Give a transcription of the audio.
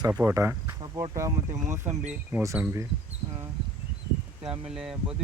ಸಪೋಟ. ಸಪೋಟ ಮತ್ತು ಮೋಸಂಬಿ. ಮೋಸಂಬಿ. ಮತ್ತು ಆಮೇಲೆ ಬದು.